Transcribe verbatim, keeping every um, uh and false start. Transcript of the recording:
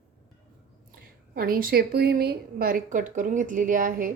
आणि शेपूही मी बारीक कट करून घेतलेली आहे.